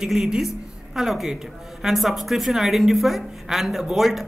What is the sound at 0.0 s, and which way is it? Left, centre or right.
A woman's voice, centre.